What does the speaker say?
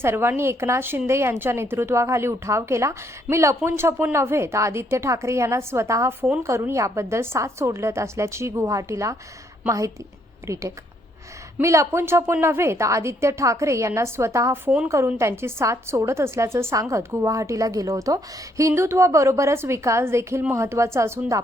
सर्वांनी एकनाथ शिंदे यांच्या नेतृत्वाखाली उठाव केला. मी लपून छपून नव्हे तर आदित्य ठाकरे यांना स्वतः फोन करून याबद्दल साथ सोडत असल्याची गुवाहाटीला माहिती. रिटेक. मी लपून छपून नव्हे तर आदित्य ठाकरे यांना स्वतः फोन करून त्यांची साथ सोडत असल्याचं सांगत गुवाहाटीला गेलो होतो. हिंदुत्वाबरोबरच विकास देखील महत्त्वाचा असून.